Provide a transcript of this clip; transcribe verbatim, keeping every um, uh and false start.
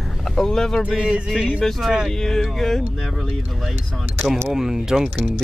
I'll never be treat mistreat you again. I'll never leave the lights on. Come home and drunk and.